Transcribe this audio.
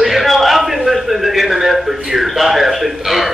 You know, I've been listening to MMF for years. I have since. All right.